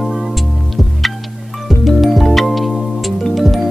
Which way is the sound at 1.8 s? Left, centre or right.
Centre.